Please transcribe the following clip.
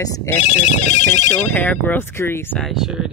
Essence Essential Hair Growth Grease. I sure